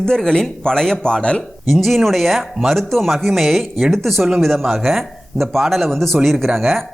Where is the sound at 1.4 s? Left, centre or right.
Centre.